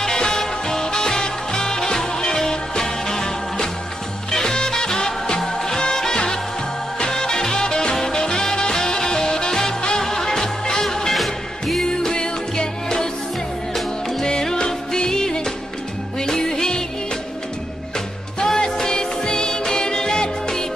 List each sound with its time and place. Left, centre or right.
0.0 s music: left
5.4 s music: centre
11.1 s music: centre
11.8 s music: centre
14.4 s music: centre
18.4 s music: left